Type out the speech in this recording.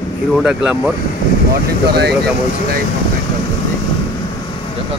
Hero Honda glamour. କାମ ହେଇଛି।